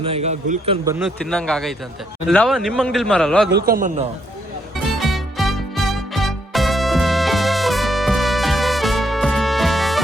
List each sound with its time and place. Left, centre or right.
0.0 s a man's voice: centre
0.9 s a man's voice: centre
3.5 s a man's voice: right
4.9 s music: centre